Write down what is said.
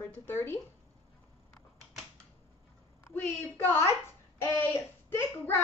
To 30. We've got a stick.